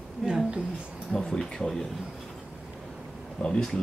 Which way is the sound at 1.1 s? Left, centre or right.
Centre.